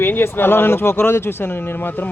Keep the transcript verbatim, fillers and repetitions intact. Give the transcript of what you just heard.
ఏం చేస్తున్నారు? అలా నేను ఒకరోజే చూశాను నేను మాత్రం.